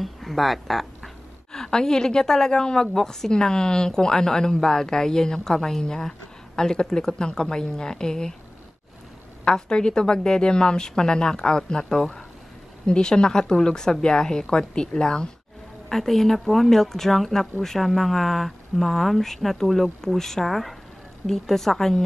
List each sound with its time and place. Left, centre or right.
0.0 s a woman's voice: centre
9.4 s a woman's voice: left
12.8 s a woman's voice: left